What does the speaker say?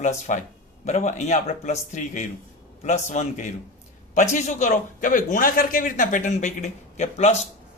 +5, બરાબર? અહીંયા આપણે +3 કર્યું, +1 કર્યું. પછી શું કરો કે ભાઈ, ગુણાકાર કેવી રીતના પેટર્ન પકડી કે પ્લસ.